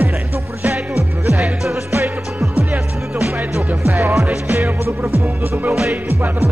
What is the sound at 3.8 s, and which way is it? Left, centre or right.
Music, right.